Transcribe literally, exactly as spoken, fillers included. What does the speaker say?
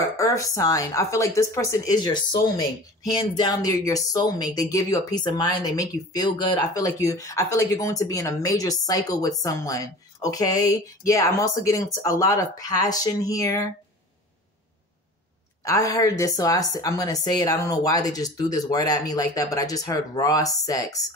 Earth sign. I feel like this person is your soulmate. Hands down, they're your soulmate. They give you a peace of mind. They make you feel good. I feel like you, I feel like you're going to be in a major cycle with someone. Okay. Yeah. I'm also getting a lot of passion here. I heard this, so I, I'm gonna say it. I don't know why they just threw this word at me like that, but I just heard raw sex.